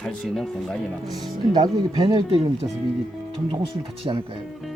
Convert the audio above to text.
갈 수 있는 공간이 이만큼 있어요. 그럼 나중에 이게 배낼 때 그럼 있지 않습니까? 이게 점점 호수를 다치지 않을까요?